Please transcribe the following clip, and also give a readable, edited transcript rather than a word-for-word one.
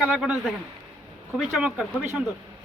Colour contrast দেখেন, খুবই চমৎকার, খুবই সুন্দর।